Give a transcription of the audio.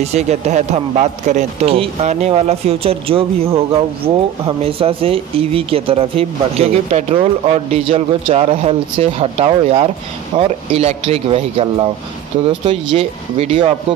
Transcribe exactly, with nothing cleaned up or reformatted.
इसी के तहत हम बात करें तो कि आने वाला फ्यूचर जो भी होगा वो हमेशा से ईवी के तरफ ही बढ़े, क्योंकि पेट्रोल और डीजल को चार हल से हटाओ यार और इलेक्ट्रिक व्हीकल लाओ। तो दोस्तों ये वीडियो आपको।